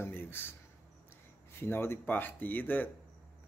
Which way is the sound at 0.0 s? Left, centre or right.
Left.